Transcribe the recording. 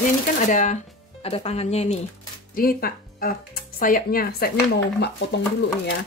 Ini kan ada tangannya ini. Jadi ini sayapnya mau mak potong dulu nih ya.